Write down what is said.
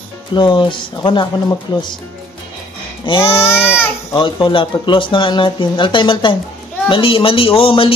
Close. Ako na mag-close. Eh, oh, ikaw lang. Close na nga natin. Altime, altime. Mali, mali. Oh, mali.